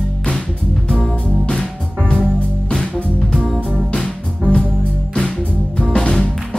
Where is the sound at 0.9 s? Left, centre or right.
Left.